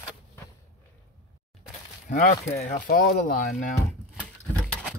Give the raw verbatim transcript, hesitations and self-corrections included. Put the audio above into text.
Okay, I'll follow the line now.